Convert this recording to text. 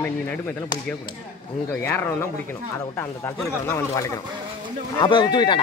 நீ நடுமையத்தெல்லாம் பிடிக்கவே கூடாது. உங்க ஏறுறவன் தான் பிடிக்கணும். அதை விட்டு அந்த தளத்தில் இருக்கிறவன் தான் வந்து வளைக்கணும். அப்போ தூக்கிட்டான்டா.